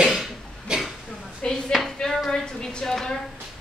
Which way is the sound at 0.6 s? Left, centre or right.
Centre.